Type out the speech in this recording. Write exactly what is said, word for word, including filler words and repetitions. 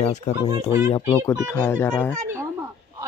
प्रयास कर रहे हैं। तो वही आप लोग को दिखाया जा रहा है।